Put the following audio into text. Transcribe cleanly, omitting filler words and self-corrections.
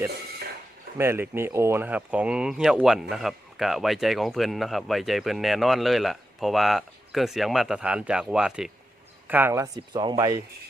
แม่เหล็กนีโอนะครับของเฮียอ้วนนะครับกะไว้ใจของเพิ่นนะครับไว้ใจเพิ่นแน่นอนเลยล่ะ เพราะว่าเครื่องเสียงมาตรฐานจากวาเทค ข้างละ 12 ใบ